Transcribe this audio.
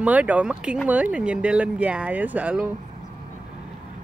Mới đổi mắt kiếng mới là nhìn đi lên dài sợ luôn.